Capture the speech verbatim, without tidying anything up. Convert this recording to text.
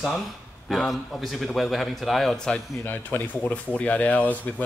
Sun. Yeah. Um, obviously, with the weather we're having today, I'd say, you know, twenty-four to forty-eight hours with weather.